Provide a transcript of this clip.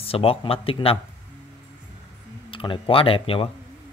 Sportmatic 5. Con này quá đẹp nha bác.